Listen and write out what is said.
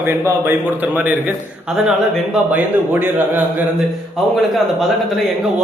வெண்பா பயமுறுத்துற மாதிரி இருக்கு. அதனால வெண்பா பயந்து ஓடிடுறாங்க அங்க இருந்து. அவங்களுக்கு அந்த பதட்டத்துல எங்க